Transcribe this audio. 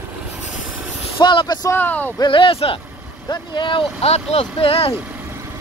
Fala pessoal, beleza? Daniel Atlas BR.